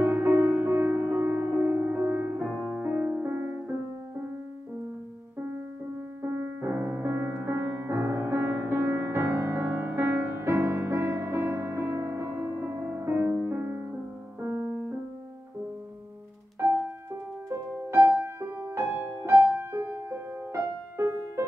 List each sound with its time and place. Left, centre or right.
0.0 s music: right
0.7 s music: right
2.6 s music: right
6.2 s music: right
18.2 s music: right